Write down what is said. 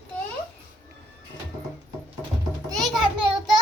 ते घालणार होतं.